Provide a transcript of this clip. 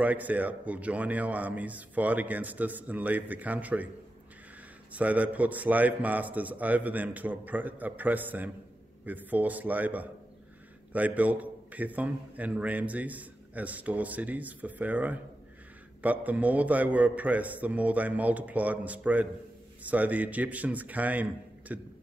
Breaks out will join our armies, fight against us, and leave the country. So they put slave masters over them to oppress them with forced labour. They built Pithom and Ramses as store cities for Pharaoh. But the more they were oppressed, the more they multiplied and spread. So the Egyptians came to